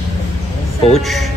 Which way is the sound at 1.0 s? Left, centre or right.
Centre.